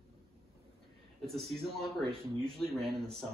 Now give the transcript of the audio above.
It's a seasonal operation usually ran in the summer.